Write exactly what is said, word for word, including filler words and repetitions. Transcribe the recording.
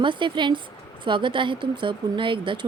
नमस्ते friends, स्वागत आहे तुमचं पुन्हा एकदा.